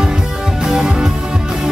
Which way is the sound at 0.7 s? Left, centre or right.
Centre.